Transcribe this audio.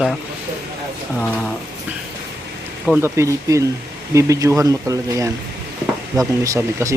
Sa Honda Philippine, bibidyuhan mo talaga yan bago mo isubmit kasi.